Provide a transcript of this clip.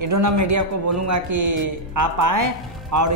एडोना media को बोलूँगा कि आप आएँ और।